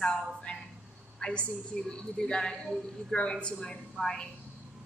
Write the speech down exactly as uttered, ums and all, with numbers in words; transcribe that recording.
And I just think you, you do that, you, you grow into it by.